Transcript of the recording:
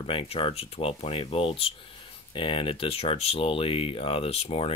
Bank charged at 12.8 volts, and it discharged slowly this morning.